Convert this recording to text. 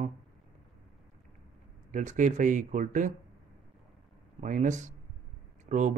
Del square phi equal to minus rho.